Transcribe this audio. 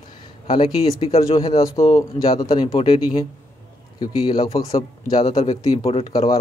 हालांकि स्पीकर जो है दोस्तों ज़्यादातर इम्पोर्टेड ही हैं, क्योंकि लगभग सब ज़्यादातर व्यक्ति इम्पोर्टेड करवा।